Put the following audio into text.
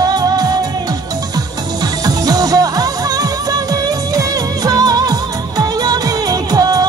如果爱还在你心中，没有离开。